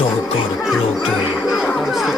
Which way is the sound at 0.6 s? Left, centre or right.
Centre.